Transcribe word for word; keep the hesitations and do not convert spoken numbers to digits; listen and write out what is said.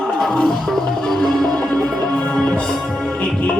এ কি?